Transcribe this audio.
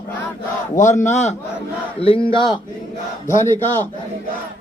వర్ణ లింగ ధనిక.